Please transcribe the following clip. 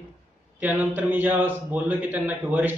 त्यानंतर मी ज्यावेळेस बोललो की त्यांना की वरिष्ठ.